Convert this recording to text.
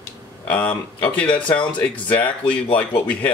Okay, that sounds exactly like what we had.